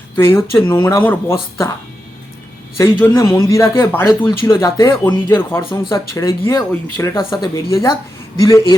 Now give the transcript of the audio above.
তো এই হচ্ছে নোংরামোর বস্তা। সেই জন্য মন্দিরাকে বাড়ে তুলছিল যাতে ও নিজের ঘর সংসার ছেড়ে গিয়ে ওই ছেলেটার সাথে বেরিয়ে যাক, দিলে।